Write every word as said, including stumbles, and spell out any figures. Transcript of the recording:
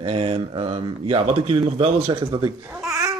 En um, ja, wat ik jullie nog wel wil zeggen is dat ik...